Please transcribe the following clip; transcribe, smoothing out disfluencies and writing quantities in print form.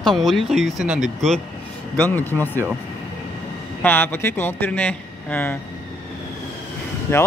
多分降りると優先なんで、ガンガン来ますよ。あー、やっぱ結構乗ってるね。うん。やば。